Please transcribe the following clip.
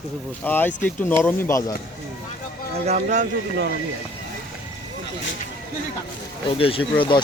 আজকে একটু নরমই বাজার। আমরা আনছি একটু নরমই। ওকে, সুপ্রিয়।